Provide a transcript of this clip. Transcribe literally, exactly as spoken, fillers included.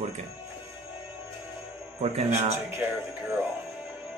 ¿Por qué? Porque en la Take care of the girl.